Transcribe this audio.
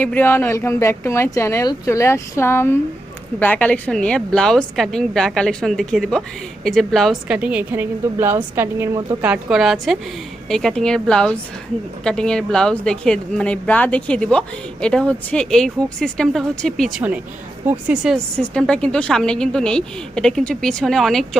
Everyone, welcome back to my channel. চলে আসলাম bra collection নিয়ে, blouse cutting bra collection দেখিয়ে দিব। এই যে ব্লাউজ কাটিং, এখানে কিন্তু ব্লাউজ কাটিংয়ের মতো কাট করা আছে। এই কাটিংয়ের ব্লাউজ দেখিয়ে মানে ব্রা দেখিয়ে দিব। এটা হচ্ছে এই হুক সিস্টেমটা হচ্ছে পিছনে, হুক সিস্টেমটা কিন্তু সামনে কিন্তু নেই, এটা কিন্তু পিছনে অনেক।